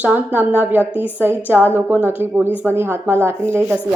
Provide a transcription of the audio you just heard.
શાંત નામના વ્યક્તિ સહિત ચાર લોકો નકલી પોલીસ બની હાથમાં લાકડી લઈ ધસી.